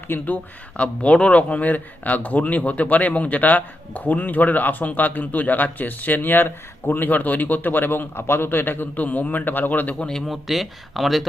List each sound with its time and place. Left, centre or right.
0.1 s speech: left
0.8 s speech: left
10.0 s speech: centre
10.2 s speech: centre